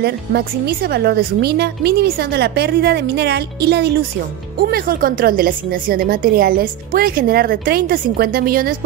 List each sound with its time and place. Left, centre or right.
0.0 s a woman's voice: right